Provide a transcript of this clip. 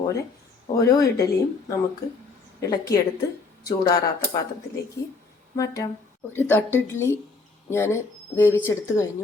പോലെ ഓരോ ഇഡലിയും നമുക്ക് ഇളക്കിയെടുത്ത് ചൂടാറാത്ത പാത്രത്തിലേക്ക് മാറ്റാം. ഒരു തട്ട് ഇഡ്ഡലി ഞാൻ വേവിച്ചെടുത്ത് കഴിഞ്ഞു.